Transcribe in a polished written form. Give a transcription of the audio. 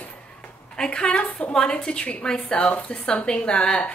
I kind of wanted to treat myself to something that